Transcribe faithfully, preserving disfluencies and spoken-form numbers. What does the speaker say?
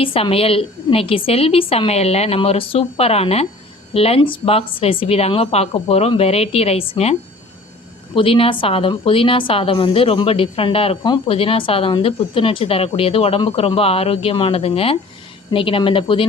சமையல். இன்றைக்கி செல்வி சமையலில் நம்ம ஒரு சூப்பரான lunch box recipe தாங்க பார்க்க போகிறோம். வெரைட்டி ரைஸுங்க, புதினா சாதம். புதினா சாதம் வந்து ரொம்ப டிஃப்ரெண்ட்டாக இருக்கும். புதினா சாதம் வந்து புத்துணர்ச்சி தரக்கூடியது, உடம்புக்கு ரொம்ப ஆரோக்கியமானதுங்க. இன்றைக்கி நம்ம இந்த புதினா.